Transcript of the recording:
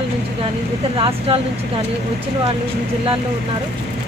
నుంచి కానీ ఇతర రాష్ట్రాల నుంచి కానీ వచ్చిన వాళ్ళు ఈ జిల్లాల్లో ఉన్నారు.